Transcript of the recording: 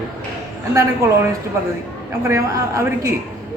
എന്താണ് കൊളോണിയലിസ്റ്റ് പദ്ധതി? നമുക്കറിയാം, അവർക്ക്